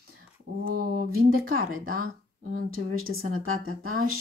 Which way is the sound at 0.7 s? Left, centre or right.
Right.